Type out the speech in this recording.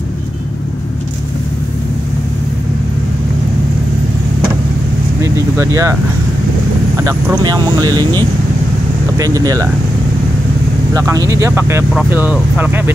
Ini juga dia ada chrome yang mengelilingi tepian jendela. Belakang ini dia pakai profil velgnya beda.